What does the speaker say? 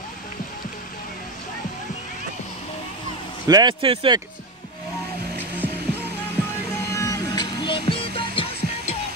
Last 10 seconds.